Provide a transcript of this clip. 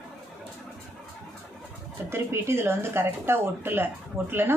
இப்போ திருப்பிட்டு இதில் வந்து கரெக்டாக ஒட்டலைன்னா.